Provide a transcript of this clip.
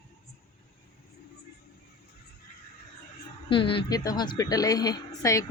इथं हॉस्पिटल आहे हे साई.